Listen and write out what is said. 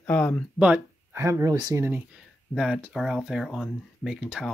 But I haven't really seen any that are out there on making towels.